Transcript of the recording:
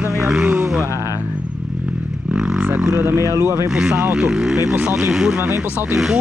Da meia-lua. Essa curva da meia-lua vem pro salto, vem pro salto em curva, vem pro salto em curva.